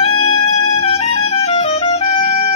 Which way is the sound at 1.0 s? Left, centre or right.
Left.